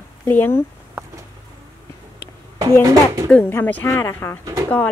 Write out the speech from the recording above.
เลี้ยงแบบกึ่งธรรมชาติอะค่ะ ก็